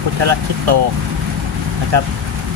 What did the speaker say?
พุทธลักขิตโต นะครับ